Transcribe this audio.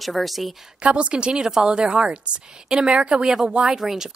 Controversy, couples continue to follow their hearts. In America, we have a wide range of